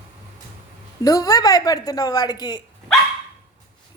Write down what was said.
నువ్వే భయపడుతున్నావు వాడికి.